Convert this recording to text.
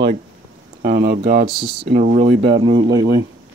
Like, I don't know, God's just in a really bad mood lately.